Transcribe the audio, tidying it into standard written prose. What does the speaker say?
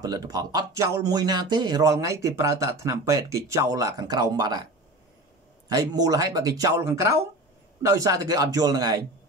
ផលិតផលអត់ចោលមួយណាទេ។ រាល់ថ្ងៃគេប្រើតែថ្នាំពេទ្យ គេចោលខាងក្រោមបាត់ហើយ។ មូលហេតុបើគេចោលខាងក្រោម ដោយសារតែគេអត់យល់ហ្នឹងឯង។